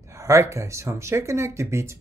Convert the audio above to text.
Alright guys, so I'm shaking the Beats.